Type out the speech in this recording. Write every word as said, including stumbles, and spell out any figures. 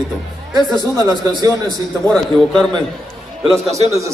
Esta es una de las canciones, sin temor a equivocarme, de las canciones de